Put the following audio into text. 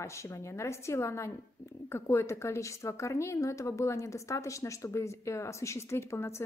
Нарастила она какое-то количество корней, но этого было недостаточно, чтобы осуществить полноценную.